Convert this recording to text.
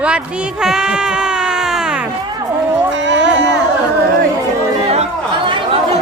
วัสดีค่ะ